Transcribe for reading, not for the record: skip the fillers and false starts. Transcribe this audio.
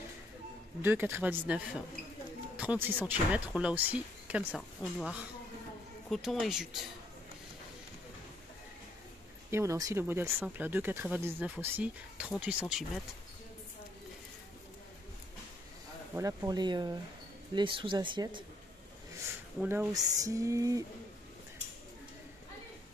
2,99, 36 cm. On l'a aussi comme ça, en noir. Coton et jute. Et on a aussi le modèle simple à 2,99 aussi, 38 cm. Voilà pour les sous-assiettes. On a aussi